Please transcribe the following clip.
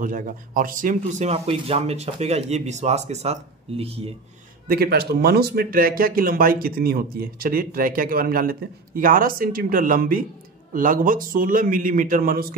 हो जाएगा और same to same आपको एग्जाम में छपेगा, ये विश्वास के साथ लिखिए। देखिए दोस्तों, मनुष्य में ट्रैकिया की लंबाई कितनी होती है? चलिए ट्रैकिया के बारे में जान लेते हैं। 11 सेंटीमीटर लंबी, लगभग 16 मिलीमीटर मनुष्य।